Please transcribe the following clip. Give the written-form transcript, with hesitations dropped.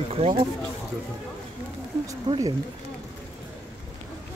Craft. That's brilliant.